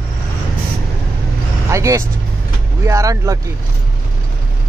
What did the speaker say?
I guess we aren't lucky.